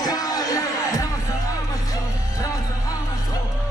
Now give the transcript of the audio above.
Lakas ng angas ko, lakas ng angas ko.